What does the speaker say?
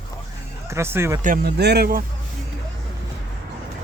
Красиве темне дерево.